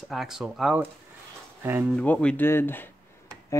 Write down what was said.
Axle out, and what we did.